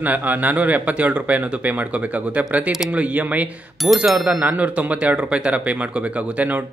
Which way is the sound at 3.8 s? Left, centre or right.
Centre.